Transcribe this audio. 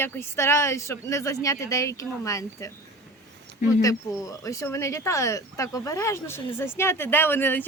Якось стараюсь, щоб не зазняти деякі моменти. Ну, Мгм. типу, ось вони літали так обережно, щоб не засняти, де вони летять.